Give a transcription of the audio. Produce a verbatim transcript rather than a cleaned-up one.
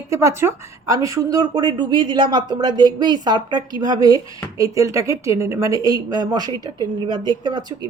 দেখতে পাচ্ছ আমি সুন্দর করে ডুবিয়ে দিলাম, আর তোমরা দেখবে এই সার্ফটা কীভাবে এই তেলটাকে টেনে, মানে এই মশারিটা টেনে নেবে। আর দেখতে পাচ্ছ কি।